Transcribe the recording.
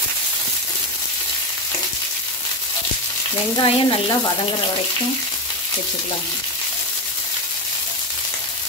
வெங்காயம் நல்லா வதங்குற வரைக்கும் வச்சுக்கலாம்.